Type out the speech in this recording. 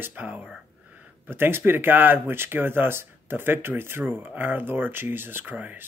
Power. But thanks be to God, which giveth us the victory through our Lord Jesus Christ.